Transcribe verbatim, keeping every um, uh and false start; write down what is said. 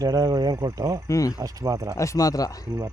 ಎಡೆ ಏನು ಕೊಟ್ಟು ಹ್ಞೂ ಅಷ್ಟು ಮಾತ್ರ. ಅಷ್ಟು ಮಾತ್ರ. ಇನ್ನು.